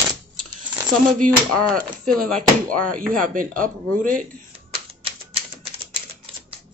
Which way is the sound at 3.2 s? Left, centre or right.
Right.